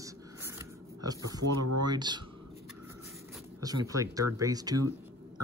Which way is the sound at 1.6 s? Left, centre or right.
Right.